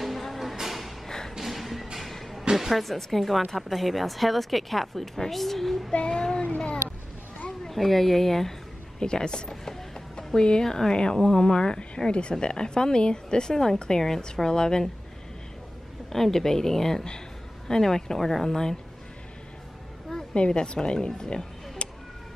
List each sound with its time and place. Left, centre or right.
0.0 s music: centre
1.0 s a sound: centre
1.4 s music: centre
2.0 s a sound: centre
2.5 s a woman's voice: centre
5.9 s child singing: left
7.7 s a woman's voice: centre
9.0 s a woman's voice: centre
16.1 s a woman's voice: centre
20.3 s speech: left